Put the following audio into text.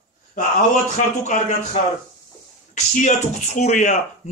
ავად ხარ თუ კარგად ხარ, ქშია თუ გწყურია.